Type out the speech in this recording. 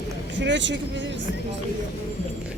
Şuraya çekebiliriz.